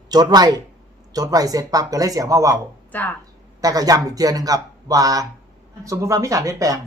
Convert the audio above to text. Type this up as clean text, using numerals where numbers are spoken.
จดไว้ จดไว้เสร็จปั๊บก็เลยเสียมาเว้า จ้ะ แต่ก็ย้ำอีกเทื่อนึงครับ ว่าสมมุติว่ามีการเปลี่ยนแปลง